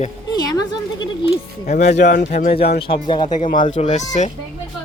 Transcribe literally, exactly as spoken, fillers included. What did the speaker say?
এই অ্যামাজন থেকে এটা কি এসেছে? অ্যামাজন ফ্যামাজন সব জায়গা থেকে মাল চলে এসছে।